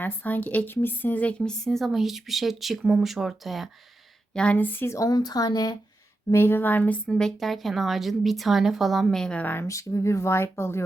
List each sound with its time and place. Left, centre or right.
0.0 s a woman's voice: left; by 3.7 s centre
4.5 s speech: left
4.9 s speech: left
5.1 s a woman's voice: left
6.3 s speech: left
7.1 s a woman's voice: centre
9.4 s speech: left
9.6 s speech: left